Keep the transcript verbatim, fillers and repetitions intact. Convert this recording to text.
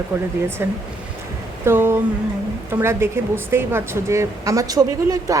করে দিয়েছেন। তো তোমরা দেখে বুঝতেই পারছো যে আমার ছবিগুলো একটু।